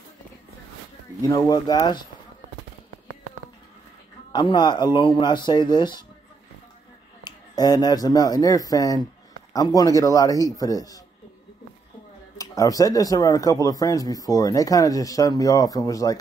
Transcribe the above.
You know what, guys? I'm not alone when I say this. And as a Mountaineer fan, I'm going to get a lot of heat for this. I've said this around a couple of friends before, and they kind of just shunned me off and was like,